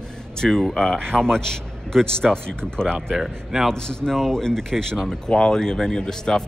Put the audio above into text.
to how much good stuff you can put out there. Now, this is no indication on the quality of any of the stuff.